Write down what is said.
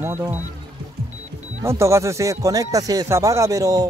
Moto. No, en todo caso se desconecta, se desapaga, pero.